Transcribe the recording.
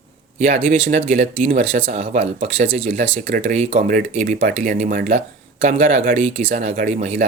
या अधिवेशनात गेल्या 3 वर्षाचा अहवाल पक्षाचे जिल्हा secretary comrade AB Patil यांनी मांडला. कामगार आघाडी, किसान आघाडी, महिला.